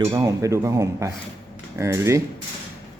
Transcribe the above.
ดูผ้าห่มไปดูผ้าห่มไป เออดูดิ